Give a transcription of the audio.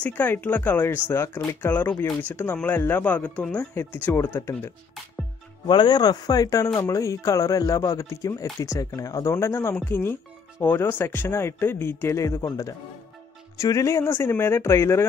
Basic ആയിട്ടുള്ള colours acrylic colour ഉപയോഗിച്ചിട്ട് നമ്മൾ എല്ലാ ഭാഗത്തും ഒന്ന് എത്തിച്ചു കൊടുത്തിട്ടുണ്ട്. വളരെ റഫായിട്ടാണ് നമ്മൾ ഈ കളർ എല്ലാ ഭാഗത്തേക്കും എത്തിച്ചേക്കണേ. അതുകൊണ്ട് തന്നെ നമുക്കിനി ഓരോ സെക്ഷനായിട്ട് ഡീറ്റെയിൽ ചെയ്ത് കൊണ്ടുവരാം. ചുരുളി എന്ന സിനിമയുടെ ട്രെയിലർ.